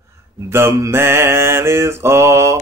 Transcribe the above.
The man is all.